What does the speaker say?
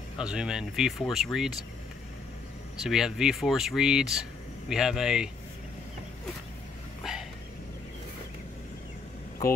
I'll zoom in, VForce reeds. So we have VForce reeds. We have a gold